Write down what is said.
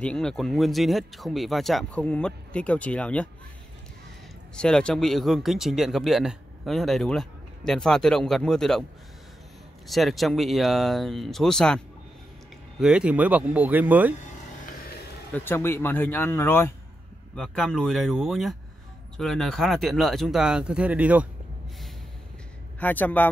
Thì cũng là còn nguyên zin hết, không bị va chạm, không mất tí keo chỉ nào nhé. Xe được trang bị gương kính chỉnh điện, gập điện này, đó, đầy đủ này, đèn pha tự động, gạt mưa tự động. Xe được trang bị số sàn, ghế thì mới bọc bộ ghế mới, được trang bị màn hình Android và cam lùi đầy đủ nhé. Cho nên là khá là tiện lợi, chúng ta cứ thế để đi thôi. 230.